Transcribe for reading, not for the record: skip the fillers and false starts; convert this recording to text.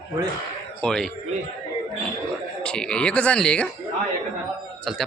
होळी. ठीक आहे, एकच आणली आहे का? चालते.